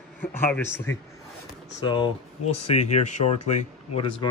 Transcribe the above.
Obviously. So we'll see here shortly what is going.